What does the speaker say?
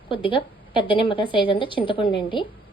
కొద్దిగా పెద్ద నిమ్మకాయ సైజ్ అంతా చింతపండు అండి.